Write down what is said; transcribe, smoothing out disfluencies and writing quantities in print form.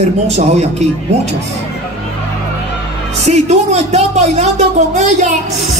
Hermosas hoy aquí, muchas. Si tú no estás bailando con ella,